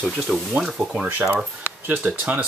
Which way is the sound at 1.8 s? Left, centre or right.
Right.